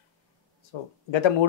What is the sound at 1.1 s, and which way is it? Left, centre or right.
Speech, left.